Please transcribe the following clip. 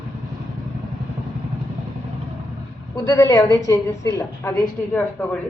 ಉದ್ದದಲ್ಲಿ ಯಾವುದೇ ಚೇಂಜಸ್ ಇಲ್ಲ, ಅದೆಷ್ಟಿದೆಯೋ ಅಷ್ಟು ತೊಗೊಳ್ಳಿ.